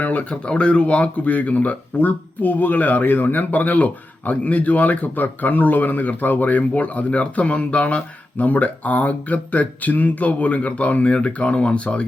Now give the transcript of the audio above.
അവിടെ ഒരു വാക്ക് ഉപയോഗിക്കുന്നുണ്ട്, ഉൾപ്പൂവുകളെ അറിയുന്നവൻ. ഞാൻ പറഞ്ഞല്ലോ, അഗ്നിജ്വാലയ്ക്കൊത്ത കണ്ണുള്ളവനെന്ന് കർത്താവ് പറയുമ്പോൾ അതിന്റെ അർത്ഥം എന്താണ്? നമ്മുടെ അകത്തെ ചിന്ത പോലും കർത്താവിന് നേരിട്ട് കാണുവാൻ സാധിക്കും.